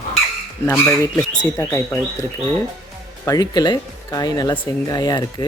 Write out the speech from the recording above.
நம்ம வீட்டில் சீத்தாக்காய் பழுத்திருக்கு. பழுக்கலை, காய் நல்லா செங்காயாக இருக்குது.